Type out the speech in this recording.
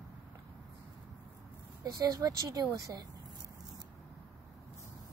This is what you do with it.